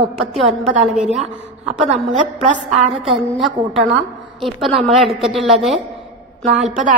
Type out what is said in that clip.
39 വരിക. അപ്പം നമ്മൾ പ്ലസ് 6 തന്നെ കൂട്ടണം. ഇപ്പം നമ്മൾ എടുത്തിട്ടുള്ളത് 40.